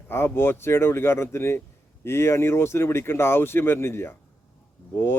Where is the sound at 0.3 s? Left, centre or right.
Left.